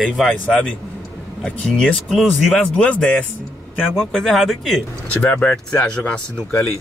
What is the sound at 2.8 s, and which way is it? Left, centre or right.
Speech, centre.